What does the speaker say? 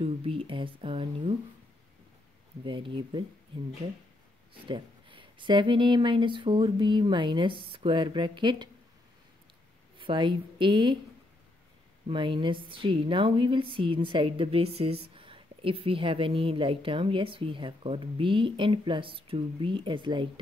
2b as our new variable in the step. 7a minus 4b minus square bracket 5a minus 3. Now we will see inside the braces if we have any like term. Yes, we have got b and plus 2b as like